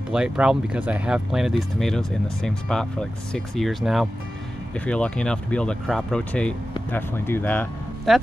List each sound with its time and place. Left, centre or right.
0.1 s speech: centre